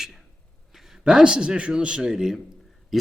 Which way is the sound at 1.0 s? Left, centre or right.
Centre.